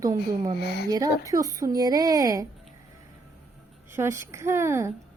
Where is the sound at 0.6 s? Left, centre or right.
Left.